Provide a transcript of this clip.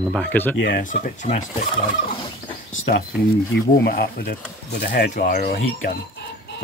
The back, is it? Yeah, it's a bitumastic like stuff, and you warm it up with a hairdryer or a heat gun.